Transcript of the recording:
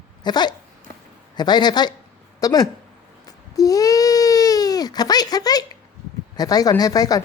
High five High five High five ตบมือ เย้ High five High five High five ก่อน high five ก่อน。